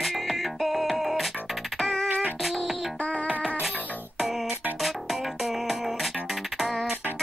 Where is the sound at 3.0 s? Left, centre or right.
Left.